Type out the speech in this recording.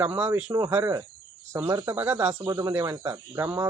ब्रह्मा विष्णू हर, समर्थ बघा दासबोधमध्ये म्हणतात, ब्रह्मा.